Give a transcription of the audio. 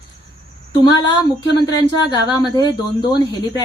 तुम्हाला मुख्यमंत्र्यांच्या गावामध्ये दोन दोन हेलिपॅड.